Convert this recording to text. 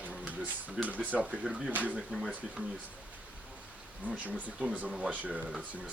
Десь біля десятка гербів різних німецьких міст. Ну, чомусь ніхто не звинувачує ці міста.